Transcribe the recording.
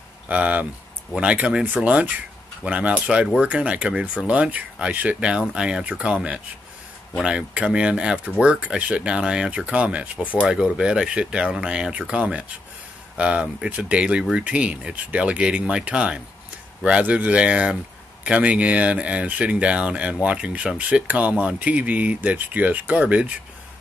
When I come in for lunch, when I'm outside working, I come in for lunch, I sit down, I answer comments. When I come in after work, I sit down, I answer comments. Before I go to bed, I sit down and I answer comments. It's a daily routine. It's delegating my time rather than coming in and sitting down and watching some sitcom on TV that's just garbage.